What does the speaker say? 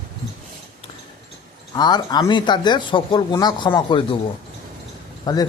আর আমি তাদের সকল গুনাহ ক্ষমা করে দেবো। তাহলে।